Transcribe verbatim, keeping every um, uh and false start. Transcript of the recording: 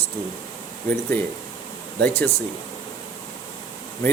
వెళితే దయచేసి.